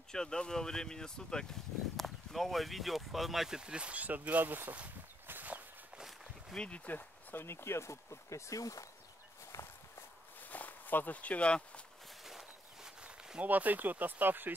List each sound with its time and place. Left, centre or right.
0.1 s speech: centre; by 5.6 s right
6.5 s speech: centre
6.9 s speech: left
7.4 s speech: left
10.4 s a sound: left
12.3 s walk: centre
13.0 s a sound: centre
13.4 s speech: right